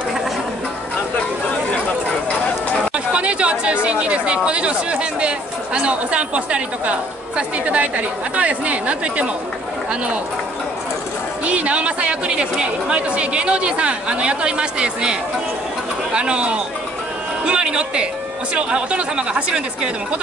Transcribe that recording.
彦根城を中心にですね、彦根城周辺でお散歩したりとかさせていただいたり、あとはですね、なんといっても井伊直政役にですね、毎年芸能人さん雇いましてですね、馬に乗ってお殿様が走るんですけれども、今